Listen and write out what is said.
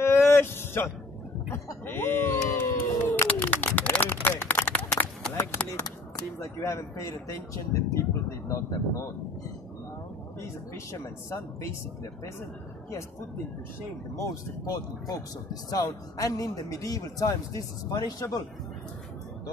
Shot. Hey. Perfect. Well, actually, it seems like you haven't paid attention. The people did not applaud. He's a fisherman's son, basically a peasant. He has put into shame the most important folks of this town, and in the medieval times this is punishable.